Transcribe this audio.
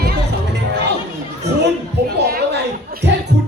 สองเพลง เอ้าคุณผมบอกแล้วไง แค่คุณ